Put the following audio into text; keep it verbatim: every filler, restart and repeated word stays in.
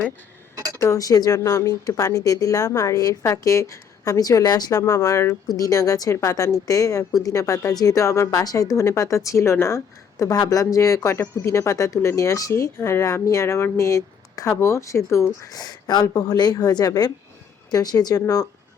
তো সেজন্য আমি একটু পানি দিয়ে দিলাম। আর এর ফাঁকে আমি চলে আসলাম আমার পুদিনা গাছের পাতা নিতে। পুদিনা পাতা যেহেতু আমার বাসায় ধনে পাতা ছিল না, তো ভাবলাম যে কয়টা পুদিনা পাতা তুলে নিয়ে আসি। আর আমি আর আমার মেয়ে খাবো, সেহেতু অল্প হলেই হয়ে যাবে। তো সেজন্য।